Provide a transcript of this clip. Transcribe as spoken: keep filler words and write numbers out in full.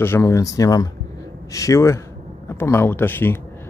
Szczerze mówiąc, nie mam siły, a pomału też i